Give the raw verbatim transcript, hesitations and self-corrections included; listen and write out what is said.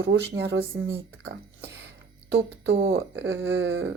Дорожня розмітка. Тобто е,